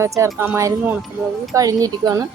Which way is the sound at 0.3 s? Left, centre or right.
Centre.